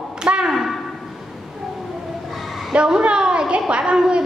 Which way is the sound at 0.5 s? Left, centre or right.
Centre.